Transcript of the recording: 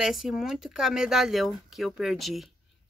Parece muito com a medalhão que eu perdi.